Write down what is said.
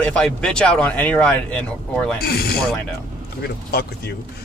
If I bitch out on any ride in Orlando, I'm going to fuck with you.